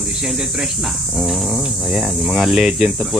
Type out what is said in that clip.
63 na. Oh, ayan, mga legend na po.